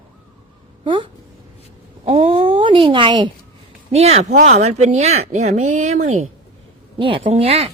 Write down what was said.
ฮะ โอ้นี่ไง เนี่ยพ่อมันเป็นเนี้ย เนี่ยแม่มึงนี่ เนี่ยตรงเนี้ย